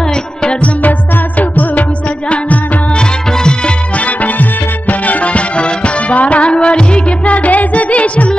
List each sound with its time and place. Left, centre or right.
0.1 s music: left
0.8 s music: left
2.9 s music: left
3.9 s music: left
4.4 s music: left
7.2 s music: left